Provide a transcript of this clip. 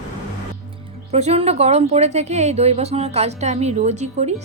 প্রচণ্ড গরম পড়ে থেকে এই দই বসানোর কাজটা আমি রোজই করি।